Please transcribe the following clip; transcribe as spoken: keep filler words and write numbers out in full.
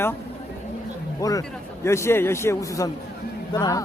오늘 열 시에 열 시에 우수선 떠나요?